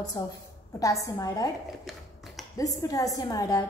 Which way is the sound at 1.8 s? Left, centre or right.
Centre.